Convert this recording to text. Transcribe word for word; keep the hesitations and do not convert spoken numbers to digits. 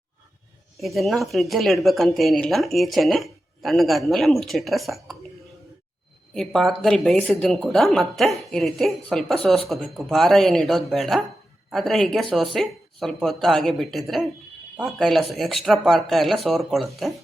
ಇದನ್ನು ಫ್ರಿಜ್ಜಲ್ಲಿ ಇಡಬೇಕಂತೇನಿಲ್ಲ, ಈಚೆನೆ ತಣ್ಣಗಾದ್ಮೇಲೆ ಮುಚ್ಚಿಟ್ರೆ ಸಾಕು. ಈ ಪಾಕದಲ್ಲಿ ಬೇಯಿಸಿದ್ದನ್ನು ಕೂಡ ಮತ್ತೆ ಈ ರೀತಿ ಸ್ವಲ್ಪ ಸೋಸ್ಕೋಬೇಕು. ಭಾರ ಏನು ಇಡೋದು ಬೇಡ, ಆದರೆ ಹೀಗೆ ಸೋಸಿ ಸ್ವಲ್ಪ ಹೊತ್ತು ಹಾಗೆ ಬಿಟ್ಟಿದ್ರೆ ಪಾಕ ಎಲ್ಲ, ಎಕ್ಸ್ಟ್ರಾ ಪಾಕ ಎಲ್ಲ ಸೋರ್ಕೊಳ್ಳುತ್ತೆ.